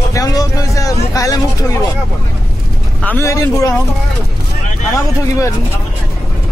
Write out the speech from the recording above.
তেওঁলোকক ঠগিছে, কাইলৈ মোক ঠগিব। আমিও এদিন বুঢ়া হ'ম, আমাকো ঠগিব এদিন।